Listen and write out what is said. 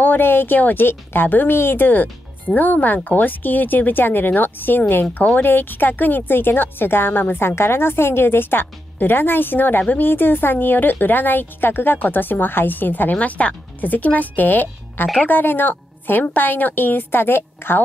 恒例行事、 Love Me Do。スノーマン公式 YouTube チャンネルの新年恒例企画についてのシュガーマムさんからの川柳でした。占い師の Love Me Do さんによる占い企画が今年も配信されました。続きまして、憧れの先輩のインスタで顔。